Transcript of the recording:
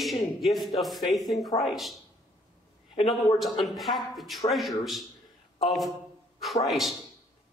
Gift of faith in Christ. In other words, unpack the treasures of Christ.